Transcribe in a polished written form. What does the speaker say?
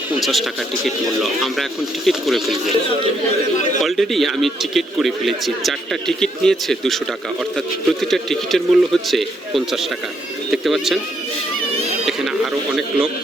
50 টাকা টিকিট মূল্য। আমরা এখন টিকিট করে ফেলব। অলরেডি আমি টিকিট করে ফেলেছি। 4টা টিকিট নিয়েছে 200 টাকা, অর্থাৎ প্রতিটা টিকিটের মূল্য হচ্ছে 50 টাকা। দেখতে পাচ্ছেন এখানে আরও অনেক লোক।